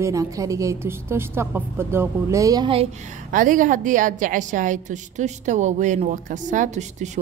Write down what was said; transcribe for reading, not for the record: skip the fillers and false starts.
Ka dhigay tushtushta, qofba dooquu leeyahay. Adiga haddii aada jeceshahay tushtushta waaweyn, waa kasaa tushtush.